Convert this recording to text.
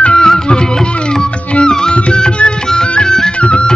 (no speech)